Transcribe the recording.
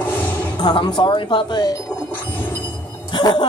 I'm sorry, puppet.